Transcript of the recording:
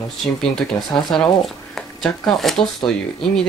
新品の時のサラサラを若干落とすという意味。